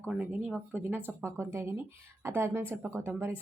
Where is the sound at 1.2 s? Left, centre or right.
Right.